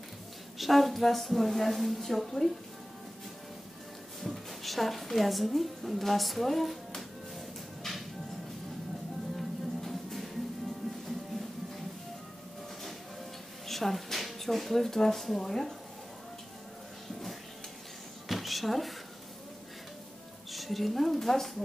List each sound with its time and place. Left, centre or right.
0.6 s a woman's voice: centre
4.2 s a woman's voice: centre
9.4 s music: centre
13.7 s speech: centre
18.3 s a sound: centre
20.5 s a woman's voice: centre